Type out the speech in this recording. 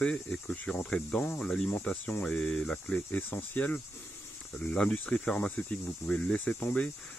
Et que je suis rentré dedans. L'alimentation est la clé essentielle. L'industrie pharmaceutique, vous pouvez laisser tomber.